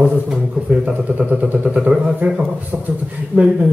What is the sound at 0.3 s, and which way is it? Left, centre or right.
Speech, right.